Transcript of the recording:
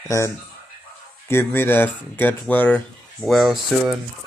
And give me the get well soon.